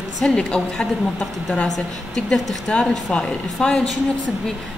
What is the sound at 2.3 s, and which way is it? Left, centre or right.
A woman's voice, centre.